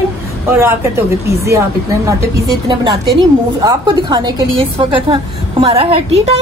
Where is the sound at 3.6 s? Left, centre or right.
Centre.